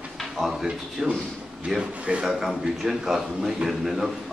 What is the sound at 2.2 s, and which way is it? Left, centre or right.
A man's voice, centre.